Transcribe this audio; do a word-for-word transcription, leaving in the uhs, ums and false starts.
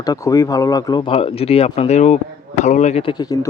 খুবই ভালো লাগলো। যদি আপনাদেরও ভালো লেগে থাকে কিন্তু।